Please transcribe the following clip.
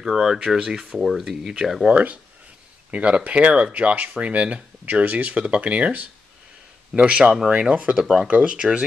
Garrard jersey for the Jaguars. You got a pair of Josh Freeman jerseys for the Buccaneers. Knowshon Moreno for the Broncos jersey.